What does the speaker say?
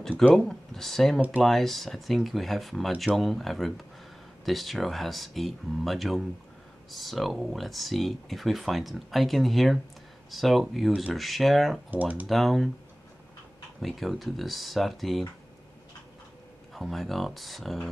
To go, the same applies. I think we have Mahjong. Every distro has a Mahjong. So let's see if we find an icon here. So user share, one down. We go to the Sarti. Oh my god.